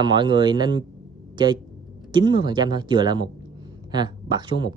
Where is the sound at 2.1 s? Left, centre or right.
Centre.